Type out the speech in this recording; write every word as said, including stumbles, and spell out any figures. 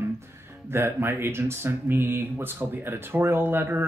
That my agent sent me what's called the editorial letter.